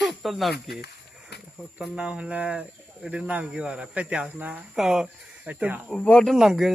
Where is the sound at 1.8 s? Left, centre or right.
Centre.